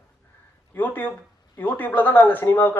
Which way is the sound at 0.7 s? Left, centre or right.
Left.